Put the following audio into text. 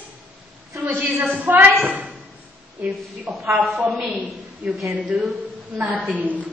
Through Jesus Christ, if apart from me, you can do nothing.